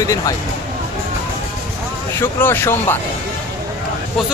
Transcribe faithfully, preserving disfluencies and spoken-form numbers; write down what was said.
দিন হয়, শুক্র ও সোমবার। প্রচুর।